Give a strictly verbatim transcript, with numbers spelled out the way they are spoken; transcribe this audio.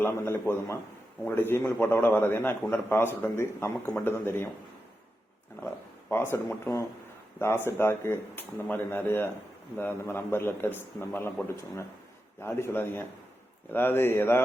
இல்லாமல் இருந்தாலே போதுமா. உங்களுடைய ஜிமெயில் போட்டால் கூட வராது. ஏன்னா அதுக்கு உண்டான பாஸ்வேர்டு வந்து நமக்கு மட்டும் தான் தெரியும். அதனால் பாஸ்வேர்டு மட்டும் இந்த ஆசை டாக்கு இந்த மாதிரி நிறைய இந்த அந்த மாதிரி நம்பர், லெட்டர்ஸ் இந்த மாதிரிலாம் போட்டு வச்சுக்கோங்க. யார்ட்டையும் சொல்லாதீங்க. ஏதாவது ஏதாவது.